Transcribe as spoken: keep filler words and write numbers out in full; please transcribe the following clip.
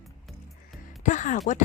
ถ้าหากว่า